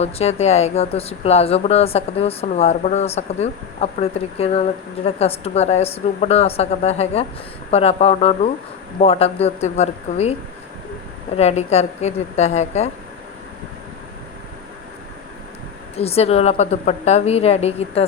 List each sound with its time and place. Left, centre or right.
0.0 s speech: left
11.3 s speech: left
16.0 s speech: left